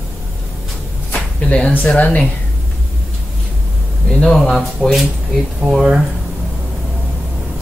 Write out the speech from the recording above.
Pila answer ani? We know nga 0.84.